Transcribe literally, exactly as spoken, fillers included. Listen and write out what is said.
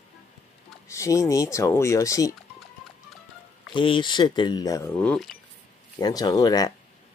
虚拟宠物游戏，黑色的龙，养宠物了。